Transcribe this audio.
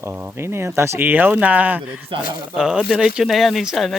Okay na yan. Tapos ihaw na. Diretso salang na to. Oo, diretso na yan, insan.